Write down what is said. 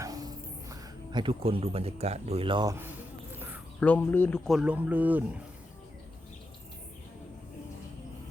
ให้ทุกคนดูบรรยากาศโดยรอบ ลมลื่นทุกคนลมลื่น